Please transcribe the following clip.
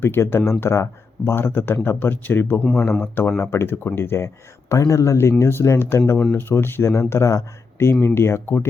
ಗೆದ್ದ ನಂತರ ಭಾರತ ತಂಡ ಭರ್ಜರಿ ಬಹುಮಾನ ಮೊತ್ತವನ್ನು ಪಡೆದುಕೊಂಡಿದೆ. ಫೈನಲ್ನಲ್ಲಿ ನ್ಯೂಜಿಲೆಂಡ್ ತಂಡವನ್ನು ಸೋಲಿಸಿದ ನಂತರ ಟೀಮ್ ಇಂಡಿಯಾ ಕೋಟಿ.